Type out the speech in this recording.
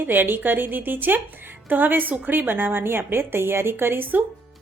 Ready કરી દીધી છે. તો હવે સુખડી બનાવવાની આપણે તૈયારી કરીશું.